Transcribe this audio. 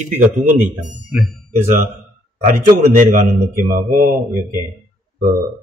깊이가 두 군데 있단 말이에요. 네. 그래서 다리 쪽으로 내려가는 느낌하고 이렇게 그